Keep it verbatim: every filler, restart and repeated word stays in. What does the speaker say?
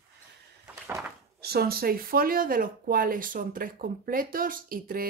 Son seis folios, de los cuales son tres completos y tres